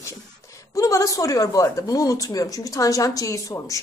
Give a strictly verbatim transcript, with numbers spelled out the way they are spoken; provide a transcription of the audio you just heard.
Bunu bana soruyor bu arada. Bunu unutmuyorum. Çünkü tanjant C'yi sormuş.